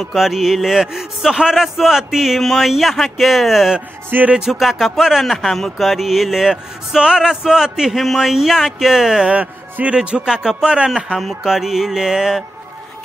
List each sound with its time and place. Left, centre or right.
0.1 s speech: centre
2.4 s speech: centre
4.1 s music: right
4.5 s speech: centre
7.0 s speech: centre
7.9 s speech: centre
9.3 s speech: right
10.0 s a man's voice: centre
11.4 s speech: centre